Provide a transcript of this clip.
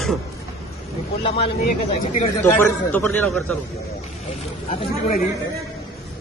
पुढला माल नाही एकच आहे. तोपर्यंत लवकर चालू. आता किती कुठे?